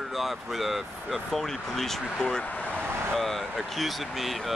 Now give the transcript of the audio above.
Off with a phony police report accusing me.